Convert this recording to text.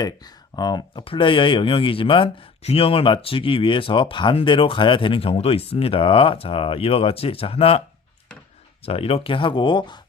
플레이어의 영역이지만 균형을 맞추기 위해서 반대로 가야 되는 경우도 있습니다. 자, 이와 같이 자, 하나, 자, 이렇게 하고.